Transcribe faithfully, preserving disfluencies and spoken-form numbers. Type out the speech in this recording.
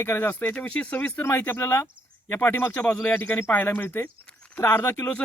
करायचं असतं याच्याविषयी सविस्तर माहिती आपल्याला या पाठीमागच्या बाजूला या ठिकाणी पाहायला मिळते. तर अर्धा किलोचं.